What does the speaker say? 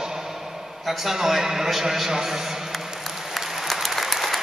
たくさんの応援よろしくお願いします。